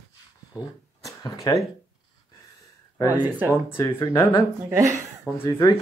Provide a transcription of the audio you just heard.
Oh, okay. Ready? 1, 2, 3. No, no. Okay. 1, 2, 3.